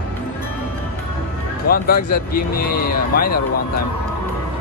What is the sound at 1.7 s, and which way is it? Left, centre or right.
Speech, left.